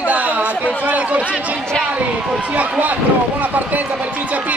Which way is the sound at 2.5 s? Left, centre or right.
Right.